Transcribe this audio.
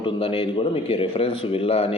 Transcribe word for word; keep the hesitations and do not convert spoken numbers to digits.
ఉంటుందనేది కూడా మీకు రిఫరెన్స్ విల్లా.